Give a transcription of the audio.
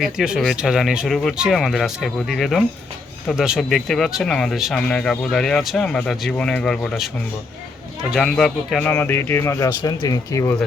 প্রীতি ও শুভেচ্ছা জানিয়ে শুরু করছি আমাদের আজকের প্রতিবেদন। তো দর্শক দেখতে পাচ্ছেন আমাদের সামনে এক আপু দাঁড়িয়ে আছে, আমরা তার জীবনের গল্পটা শুনবো। তো জানবো আপু কেন আমাদের ইউটিউবের মাঝে আসলেন, তিনি কি বলতে।